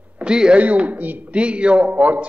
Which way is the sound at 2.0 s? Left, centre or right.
Right.